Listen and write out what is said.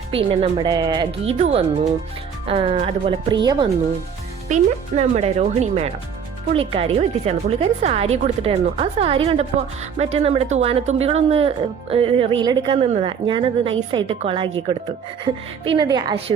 പിന്നെ നമ്മുടെ ഗീതു വന്നു, അതുപോലെ പ്രിയ വന്നു, പിന്നെ നമ്മുടെ രോഹിണി മാഡം പുള്ളിക്കാരിയും എത്തിച്ചേർന്നു. പുള്ളിക്കാരി സാരി കൊടുത്തിട്ടായിരുന്നു. ആ സാരി കണ്ടപ്പോൾ മറ്റേ നമ്മുടെ തൂവാനത്തുമ്പികളൊന്ന് റീലെടുക്കാൻ നിന്നതാ. ഞാനത് നൈസായിട്ട് കൊളാക്കി കൊടുത്തു. പിന്നെ അതേ.